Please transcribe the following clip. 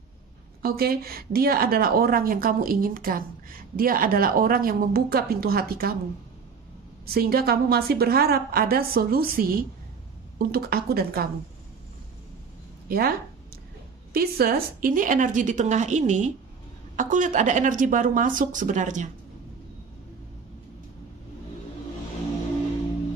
Oke, dia adalah orang yang kamu inginkan. Dia adalah orang yang membuka pintu hati kamu. Sehingga kamu masih berharap ada solusi untuk aku dan kamu. Ya, Pisces, ini energi di tengah ini, aku lihat ada energi baru masuk sebenarnya.